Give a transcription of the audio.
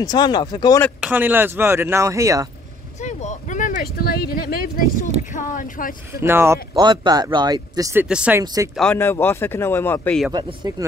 Time lapse. I go on a Cloneyloads Road and now here. Tell you what, remember it's delayed, and it? Maybe they saw the car and tried to delay it. No, I bet, right. The same signal. I know, I think I know where it might be. I bet the signal.